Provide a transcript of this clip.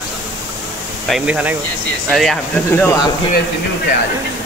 Time दिखाना है। अरे यार लो, आपकी वजह से नहीं उठे आज।